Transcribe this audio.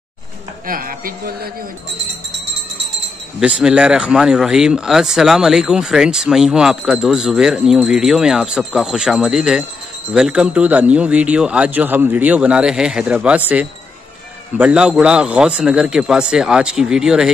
आप ही बोल दो जी। बिस्मिल्लाहिर्रहमानिर्रहीम। अस्सलाम वालेकुम फ्रेंड्स, मैं हूं आपका दोस्त ज़ुबैर। न्यू वीडियो में आप सबका खुशामदीद है। Welcome to the new video. आज जो हम वीडियो बना रहे हैं हैदराबाद से बल्लागुड़ा गौस नगर के पास से आज की वीडियो रहे।